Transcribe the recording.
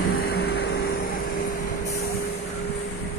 (no speech)